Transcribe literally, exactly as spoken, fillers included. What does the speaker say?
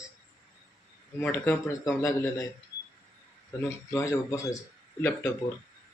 मोठ्या कंपनीत काम लागलेलं आहे, तर मग ह्याच्यावर बसायचं लॅपटॉपवर.